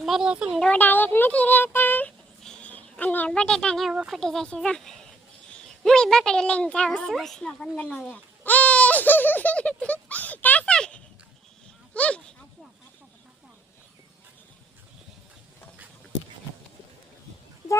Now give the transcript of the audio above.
દરિયે છે ને દોડા એક નથી રહેતા અને બટેટા ને એવું ખૂટી જાય છે. જો, હું બકડી લઈને જાઉં છું. 10 નો 15 નો. એ કાસા હે. જો.